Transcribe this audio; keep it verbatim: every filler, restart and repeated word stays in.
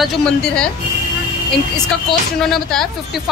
जो मंदिर है इन, इसका कॉस्ट इन्होंने बताया।